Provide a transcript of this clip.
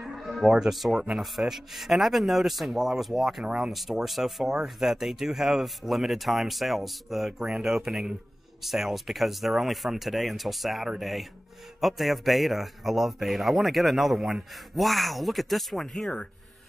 Large assortment of fish. And I've been noticing while I was walking around the store so far that they do have limited time sales, the grand opening sales, because they're only from today until Saturday. Oh, they have betta. I love betta. I want to get another one. Wow, look at this one here.